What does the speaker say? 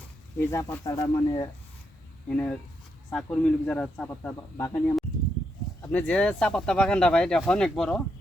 এই চা পাতাটা মানে এনে চা কর্মী লোক যারা চা পাতা বাগানিয়া, আপনি যে চা পাতা বাগানটা ভাই এটা অনেক বড়।